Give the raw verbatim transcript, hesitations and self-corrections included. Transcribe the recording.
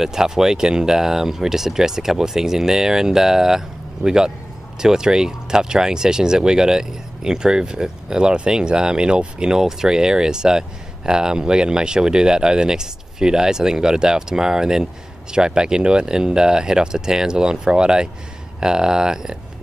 A tough week, and um, we just addressed a couple of things in there, and uh, we got two or three tough training sessions that we got to improve a lot of things um, in all in all three areas. So um, we're going to make sure we do that over the next few days. I think we've got a day off tomorrow and then straight back into it, and uh, head off to Townsville on Friday. Uh,